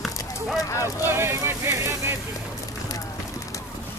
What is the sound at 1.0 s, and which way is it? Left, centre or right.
Speech, right.